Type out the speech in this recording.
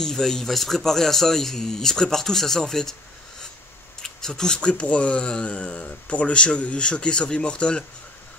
Il va se préparer à ça, ils se préparent tous à ça en fait. Ils sont tous prêts pour le Showcase of Immortal.